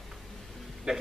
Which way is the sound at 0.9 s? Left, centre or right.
Centre.